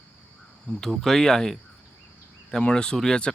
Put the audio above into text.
धुकंही आहे, त्यामुळे सूर्याचं.